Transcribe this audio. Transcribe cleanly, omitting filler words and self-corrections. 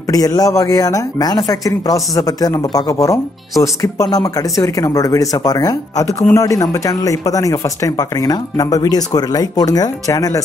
இப்படி எல்லா வகையான மேனுஃபேக்சரிங் ப்ராசஸை பற்றி தான் நம்ம பார்க்க போகிறோம். ஸோ ஸ்கிப் பண்ணாமல் கடைசி வரைக்கும் நம்மளோட வீடியோஸை பாருங்க. அதுக்கு முன்னாடி நம்ம சேனலில் இப்போ தான் நீங்கள் ஃபர்ஸ்ட் டைம் பார்க்குறீங்கன்னா நம்ம வீடியோஸ்க்கு ஒரு லைக் போடுங்க, சேனலை